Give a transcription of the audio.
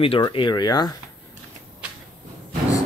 Humidor area.